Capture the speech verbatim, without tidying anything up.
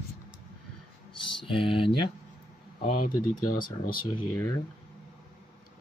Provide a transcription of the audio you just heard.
And yeah, all the details are also here.